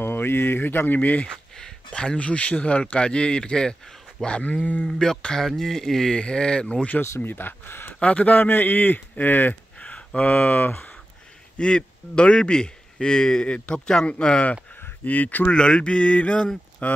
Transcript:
이 회장님이 관수시설까지 이렇게 완벽하니 해 놓으셨습니다. 그 다음에 이 넓이, 이 덕장, 이 줄 넓이는